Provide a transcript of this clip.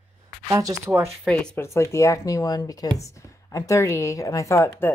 Not just to wash your face, but it's like the acne one because I'm 30 and I thought that